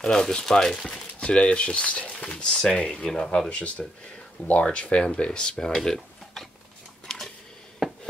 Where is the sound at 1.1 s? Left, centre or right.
Left.